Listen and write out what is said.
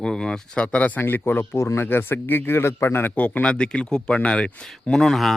सातारा, सांगली, कोल्हापूर, नगर सगळीकडेच पडणार आहे. कोकणात देखील खूप पडणार आहे. म्हणून हा.